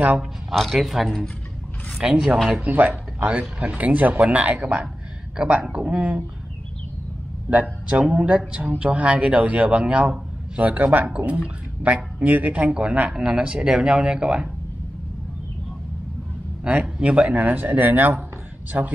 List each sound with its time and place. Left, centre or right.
0.6 s speech: centre
2.0 s speech: centre
2.5 s a man's voice: right
7.5 s a man's voice: right
16.6 s a man's voice: right